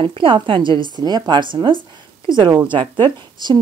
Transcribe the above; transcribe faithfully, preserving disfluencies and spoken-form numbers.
Yani pilav tenceresiyle yaparsanız güzel olacaktır. Şimdi